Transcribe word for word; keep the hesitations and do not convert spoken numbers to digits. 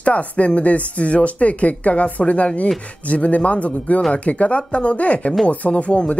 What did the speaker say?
たステムで出場して、結果がそれなりに自分で満足いくような結果だったので、もうそのフォームで。